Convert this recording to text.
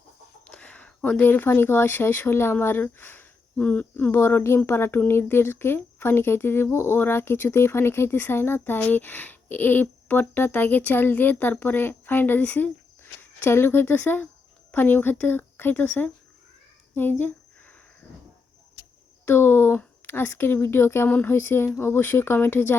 ওদের পানি খাওয়া শেষ হলে আমার বড় ডিম পাড়া টুনিদেরকে পানি খাইতে দেব। ওরা কিছুতেই পানি খাইতে চায় না, তাই এই পটটা তাকে চাল দিয়ে তারপরে পানিটা দিছি। চালও খাইতেছে, পানিও খাইতেছে। এই যে। তো আজকের ভিডিও কেমন হয়েছে অবশ্যই কমেন্টে।